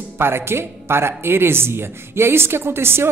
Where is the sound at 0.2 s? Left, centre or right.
Right.